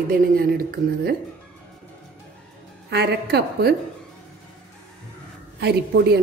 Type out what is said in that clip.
മൈദയാണ് ഞാൻ എടുക്കുന്നത്. അരക്കപ്പ് അരിപ്പൊടിയാണ്.